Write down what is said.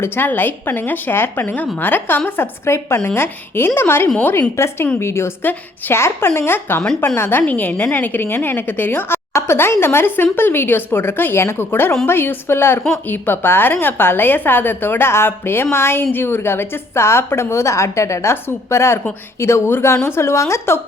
பிடிச்சா லைக் பண்ணுங்கள், ஷேர் பண்ணுங்கள், மறக்காமல் சப்ஸ்கிரைப் பண்ணுங்கள். இந்த மாதிரி மோர் இன்ட்ரெஸ்டிங் வீடியோஸ்க்கு ஷேர் பண்ணுங்கள், கமெண்ட் பண்ணாதான் நீங்கள் என்ன நினைக்கிறீங்கன்னு எனக்கு தெரியும். அப்போ தான் இந்த மாதிரி சிம்பிள் வீடியோஸ் போடுறதுக்கு எனக்கு கூட ரொம்ப யூஸ்ஃபுல்லாக இருக்கும். இப்போ பாருங்கள், பழைய சாதத்தோட அப்படியே மாயிஞ்சி ஊறுகாய் வச்சு சாப்பிடும்போது அடடடா சூப்பராக இருக்கும். இதை ஊறுகானும் சொல்லுவாங்க, தொக்கு.